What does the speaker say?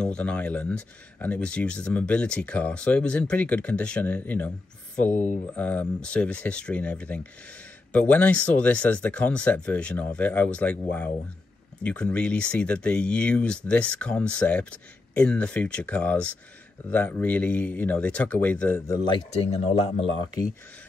Northern Ireland, and it was used as a mobility car. So it was in pretty good condition, you know, full service history and everything. But when I saw this as the concept version of it, I was like, wow, you can really see that they used this concept in the future cars that really, you know, they took away the lighting and all that malarkey.